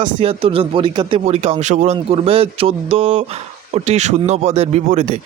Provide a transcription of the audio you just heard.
জন পরীক্ষার্থী পরীক্ষা অংশগ্রহণ করবে 14টি শূন্য পদের বিপরীতে।